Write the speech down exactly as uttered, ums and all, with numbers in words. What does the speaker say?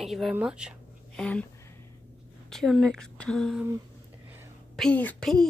Thank you very much, and till next time, peace, peace.